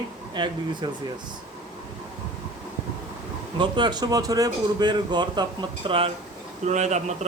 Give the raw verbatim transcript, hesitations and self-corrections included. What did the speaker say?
এক degree Celsius. গত একশো বছরে পূর্বের গড় তাপমাত্রার তুলনায় তাপমাত্রা।